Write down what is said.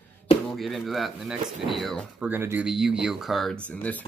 So we'll get into that in the next video. We're going to do the Yu-Gi-Oh cards in this